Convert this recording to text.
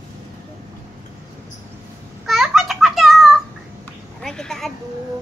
Kalau kocok-kocok. Sekarang kita aduk.